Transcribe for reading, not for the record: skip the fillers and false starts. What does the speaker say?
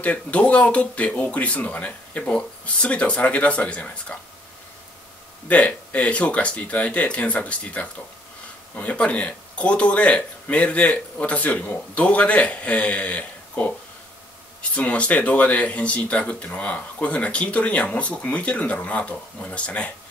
で、動画を撮ってお送りするのがね、やっぱ全てをさらけ出すわけじゃないですか。で、評価していただいて添削していただくと。やっぱりね、口頭でメールで渡すよりも動画で、こう質問して動画で返信いただくっていうのは、こういうふうな筋トレにはものすごく向いてるんだろうなと思いましたね。